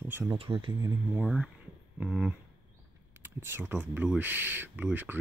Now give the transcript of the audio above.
Also not working anymore. It's sort of bluish green.